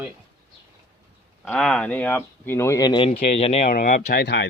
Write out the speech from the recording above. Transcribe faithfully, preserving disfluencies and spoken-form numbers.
อ่า นี่ครับ พี่นุ้ย เอ็น เอ็น เค Channel นะครับ ใช้ถ่าย